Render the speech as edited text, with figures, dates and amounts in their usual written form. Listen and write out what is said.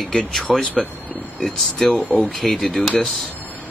Good choice, but it's still okay to do this.